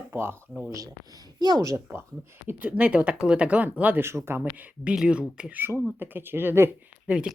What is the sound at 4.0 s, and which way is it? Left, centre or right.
Speech, right.